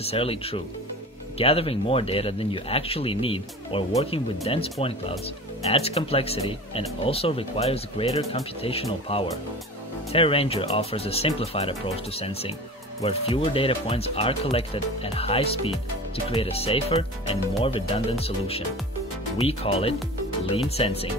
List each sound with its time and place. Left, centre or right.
0.0 s speech: centre